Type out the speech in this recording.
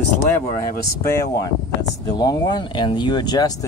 This lever, I have a spare one, that's the long one, and you adjust